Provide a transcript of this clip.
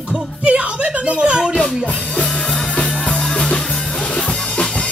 区。对啊，欲问伊。拢我保留伊啊。